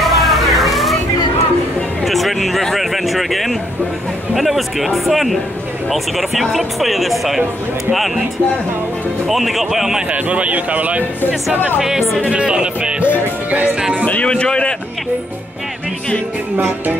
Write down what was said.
Just ridden River Adventure again, and it was good fun. Also got a few clips for you this time, and only got wet on my head. What about you, Caroline? Just on the face. Just on the face. And you enjoyed it? Yeah, really good.